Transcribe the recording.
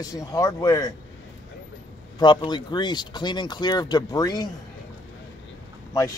Missing hardware, properly greased, clean and clear of debris. My